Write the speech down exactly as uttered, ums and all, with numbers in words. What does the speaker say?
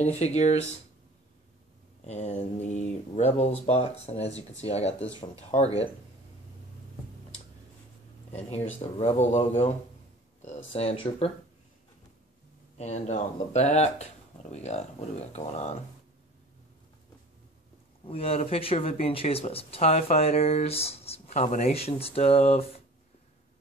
Minifigures and the Rebels box, and as you can see, I got this from Target. And here's the Rebel logo, the Sandtrooper. And on the back, what do we got? What do we got going on? We got a picture of it being chased by some TIE fighters, some combination stuff.